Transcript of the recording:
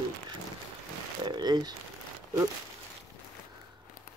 There it is. Oh.